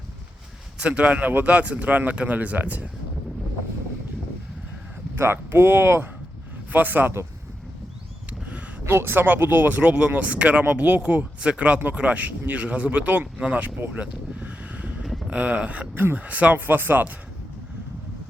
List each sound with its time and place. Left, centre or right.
0.8 s speech: centre
5.1 s speech: right
8.9 s speech: right
9.2 s speech: right